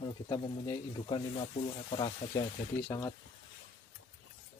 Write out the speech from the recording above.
Kalau kita mempunyai indukan 50 ekor saja, jadi sangat.